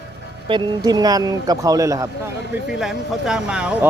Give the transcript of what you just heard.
เป็นทีมงานกับเขาเลยเหรอครับ เป็นฟรีแลนซ์เขาจ้างมาเขา